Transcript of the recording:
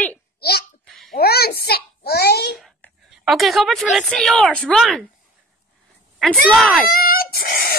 Yeah. Run, set, boy. Okay, Copatrol, let's see yours. Run! And slide!